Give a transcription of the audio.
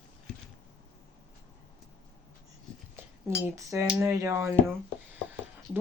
Ні, це нереально.